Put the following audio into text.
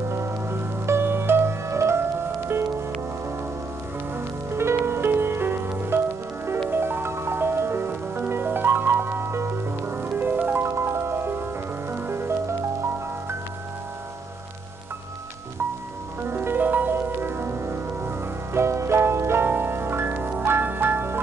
(no speech)